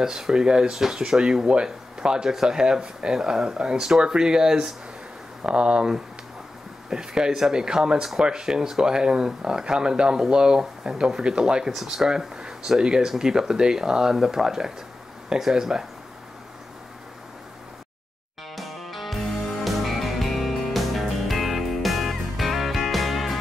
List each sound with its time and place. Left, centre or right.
0.0 s speech: centre
11.7 s speech: centre
18.6 s music: centre